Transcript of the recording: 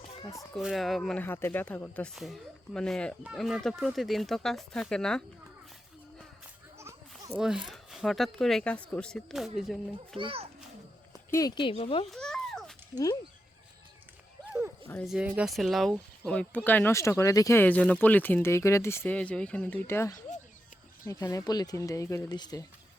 কাজ করে মানে হাতে ব্যথা করতেছে, মানে এমনি তো প্রতিদিন তো কাজ থাকে না, ওই হঠাৎ করে কাজ করছি তো ওই জন্য একটু। কি কি বাবা? হুম। আর এই যে গাছের লাউ ওই পোকায় নষ্ট করে দেখে এই জন্য পলিথিন দিয়ে করে দিচ্ছে। এই যে ওইখানে দুইটা, এখানে পলিথিন দিয়ে করে দিচ্ছে।